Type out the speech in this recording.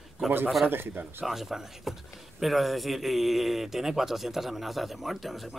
Como si fueran de gitanos. Como si fueran de gitanos. Pero es decir, y tiene 400 amenazas de muerte, no sé.